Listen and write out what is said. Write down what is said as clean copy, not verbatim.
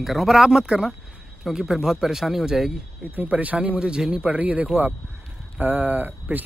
कर रहा हूँ, पर आप मत करना क्योंकि फिर बहुत परेशानी हो जाएगी। इतनी परेशानी मुझे झेलनी पड़ रही है। देखो आप पिछले।